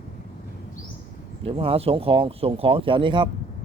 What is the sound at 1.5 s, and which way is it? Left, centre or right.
Speech, right.